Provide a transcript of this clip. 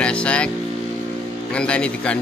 Resek ngenteni.